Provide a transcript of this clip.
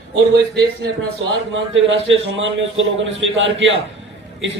और वो इस देश ने अपना स्वार्थ मानते हुए राष्ट्रीय सम्मान में उसको लोगों ने स्वीकार किया। इस।